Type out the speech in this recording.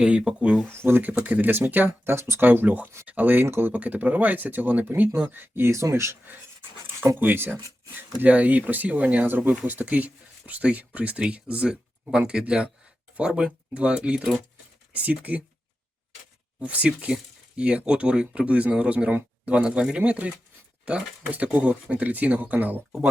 Я її пакую в великі пакети для сміття та спускаю в льох. Але інколи пакети прориваються, цього непомітно, і суміш комкується. Для її просіювання зробив ось такий простий пристрій з банки для фарби 2 літру, сітки. В сітки є отвори приблизно розміром 2 на 2 мм та ось такого вентиляційного каналу. У